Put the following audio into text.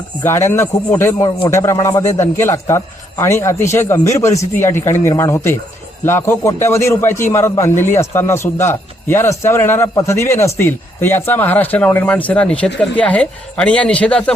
गाड्यांना खूप मोठ्या प्रमाणामध्ये दणके लागतात आणि अतिशय गंभीर परिस्थिती या ठिकाणी निर्माण होते. लाखो कोट्यावधी रुपयाची इमारत बांधलेली असताना सुद्धा या रस्त्यावर येणारा पथदिवे नसतील तर याचा महाराष्ट्र नवनिर्माण सेना निषेध करते आहे आणि या निषेधाचं.